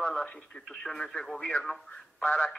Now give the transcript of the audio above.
Las instituciones de gobierno para